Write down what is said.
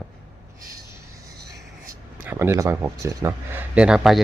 ครับอันนี้ระวัง67เนาะเดินทางไป